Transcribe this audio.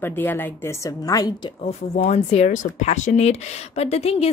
But they are like this Knight of Wands here, so passionate. But the thing is,